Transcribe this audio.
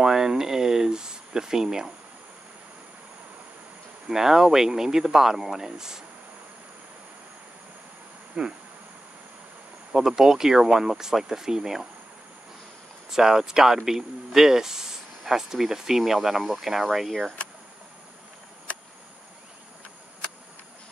One is the female. No, wait, maybe the bottom one is. Well, the bulkier one looks like the female. So it's got to be, this has to be the female that I'm looking at right here.